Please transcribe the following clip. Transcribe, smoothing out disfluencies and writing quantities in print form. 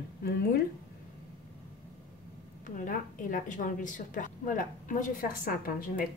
Mon moule. Voilà, et là, je vais enlever le surplus. Voilà, moi je vais faire simple, hein. Je vais mettre